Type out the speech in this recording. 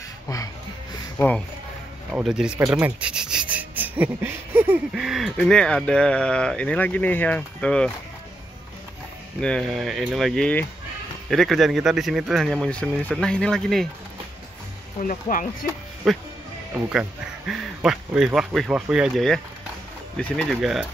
Wow, wow, oh, udah jadi Spiderman. Ini ada ini lagi nih yang tuh. Nah, ini lagi. Jadi kerjaan kita di sini tuh hanya menyusun-menyusun. Nah, ini lagi nih. Banyak banget sih. Wih, bukan. Wah, wih, wah, wih, wah, wih aja ya. Di sini juga.